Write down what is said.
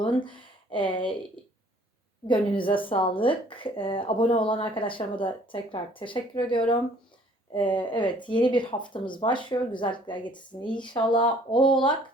Gönlünüze sağlık. Abone olan arkadaşlarıma da tekrar teşekkür ediyorum. Evet, yeni bir haftamız başlıyor. Güzellikler getirsin inşallah. Oğlak.